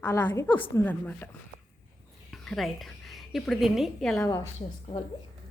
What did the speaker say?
అలాగే వస్తుందన్నమాట. రైట్, ఇప్పుడు దీన్ని ఎలా వాష్ చేసుకోవాలి?